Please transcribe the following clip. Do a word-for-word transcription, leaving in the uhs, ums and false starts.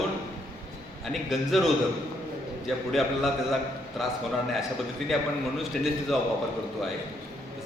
आणि गंजरोधक, ज्या पुढे आपल्याला त्याचा त्रास होणार नाही अशा पद्धतीने आपण म्हणून स्टेनलेस स्टीलचा वापर करतो आहे.